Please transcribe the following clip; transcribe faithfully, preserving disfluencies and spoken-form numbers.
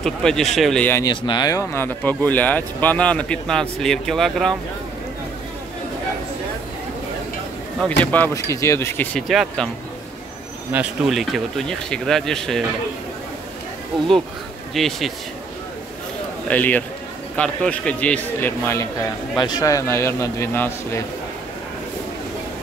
Тут подешевле, я не знаю, надо погулять. Бананы пятнадцать лир килограмм. Но где бабушки, дедушки сидят там на стулике, вот у них всегда дешевле. Лук десять лир. Картошка десять лир маленькая. Большая, наверное, двенадцать лир.